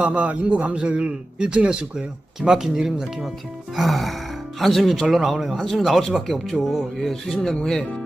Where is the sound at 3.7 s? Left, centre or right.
Centre.